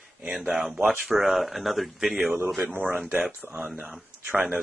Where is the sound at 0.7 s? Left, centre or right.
Centre.